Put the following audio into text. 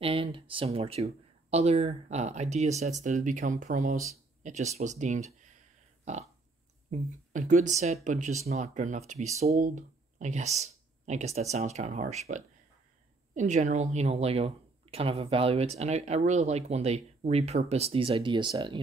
And similar to other Ideasets that have become promos, it just was deemed a good set, but just not good enough to be sold. I guess that sounds kind of harsh, but in general, you know, LEGO kind of evaluates, and I really like when they repurpose these idea set.